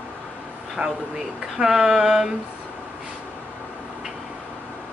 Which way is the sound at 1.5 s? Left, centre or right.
Centre.